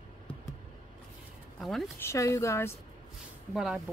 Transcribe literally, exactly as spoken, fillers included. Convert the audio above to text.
I wanted to show you guys what I bought.